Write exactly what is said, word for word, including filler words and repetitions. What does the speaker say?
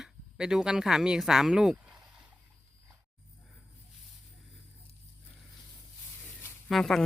ไปดูกันค่ะมีอีกสามลูก มาฝั่ง